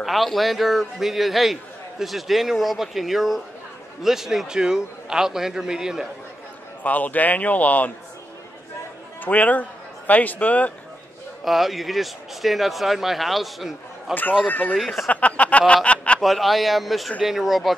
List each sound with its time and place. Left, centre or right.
0.0 s a man's voice: centre
6.8 s a man's voice: left
9.2 s a man's voice: left
11.4 s a man's voice: centre
14.5 s a man's voice: left
14.8 s a man's voice: centre
15.0 s a man's voice: left
15.6 s a sound: centre
16.2 s a man's voice: centre